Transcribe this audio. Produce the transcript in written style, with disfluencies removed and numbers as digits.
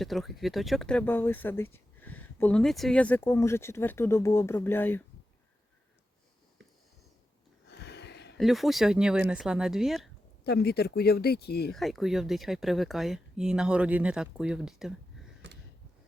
Ще трохи квіточок треба висадити. Полуницю язиком уже четверту добу обробляю. Люфу сьогодні винесла на двір. Там вітер куйовдить її. Хай куйовдить, хай привикає. Їй на городі не так куйовдитиме.